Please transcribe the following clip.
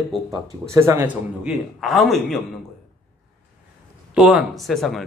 못 박히고 세상의 정욕이 아무 의미 없는 거예요. 또한 세상을